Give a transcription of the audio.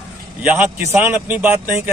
यहाँ किसान अपनी बात नहीं।